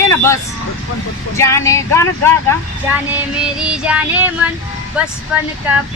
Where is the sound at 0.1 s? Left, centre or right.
Centre.